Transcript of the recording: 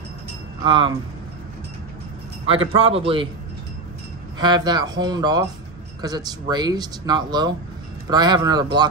I could probably have that honed off because it's raised, not low, but I have another block.